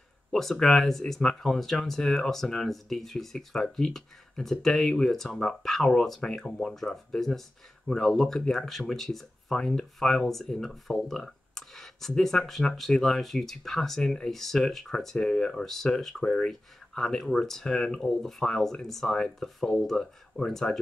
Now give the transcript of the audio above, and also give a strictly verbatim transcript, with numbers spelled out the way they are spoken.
What's up guys, it's Matt Collins-Jones here, also known as the D three sixty-five Geek, and today we are talking about Power Automate and OneDrive for Business. We're going to look at the action which is Find Files in Folder. So this action actually allows you to pass in a search criteria or a search query, and it will return all the files inside the folder or inside your